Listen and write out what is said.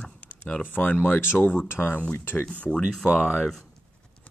Now to find Mike's overtime, we take 45.